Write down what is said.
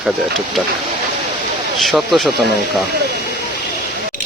দেখা যায় টুকটাক শত শত নৌকা।